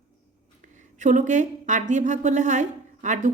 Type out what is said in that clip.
16কে 8 দিয়ে ভাগ করলে হয় 8 2।